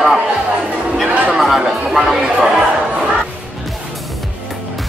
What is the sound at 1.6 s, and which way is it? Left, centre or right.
Music, centre.